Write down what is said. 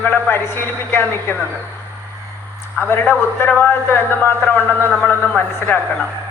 പരിശീലിപ്പിക്കാൻ നിൽക്കുന്നത്. അവരുടെ ഉത്തരവാദിത്വം എന്തുമാത്രം ഉണ്ടെന്ന് നമ്മളൊന്ന് മനസ്സിലാക്കണം.